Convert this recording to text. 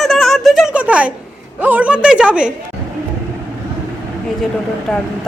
দাঁড়া, আর দুজন কোথায়? ও ওর মধ্যেই যাবে। এই যে টোটোর।